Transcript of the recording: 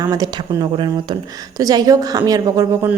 আমাদের ঠাকুরনগরের মতন। তো যাই হোক, আমি আর বকর বকর।